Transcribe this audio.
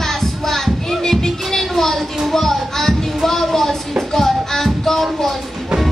Verse 1. In the beginning was the Word, and the Word was with God, and God was.